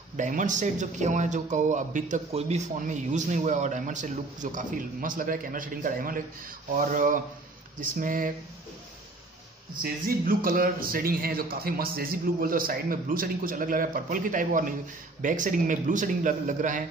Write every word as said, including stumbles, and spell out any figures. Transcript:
Diamond set जो किया हुआ है, जो कहो अभी तक कोई भी फ़ोन में यूज़ नहीं हुआ है, और diamond set look जो काफ़ी मस्त लग रहा है। कैमरा सेटिंग का डायमंड है और जिसमें जेजी blue colour shading है जो काफ़ी मस्त जेजी ब्लू बोलते हैं। साइड में ब्लू शेडिंग कुछ अलग लग रहा है, पर्पल की टाइप, और बैक शेडिंग में ब्लू शेडिंग लग, लग रहा है।